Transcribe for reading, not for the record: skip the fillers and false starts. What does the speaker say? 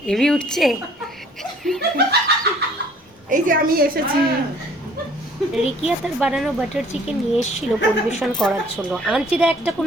Heavy উঠছে। এই যে আমি এসেছি। রিকিয়া তার বানানো বাটার চিকেন নিয়ে এসেছিল পরিবেশন করার জন্য। আনচিরা একটা কোনো।